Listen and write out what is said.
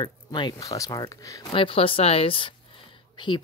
My plus size people.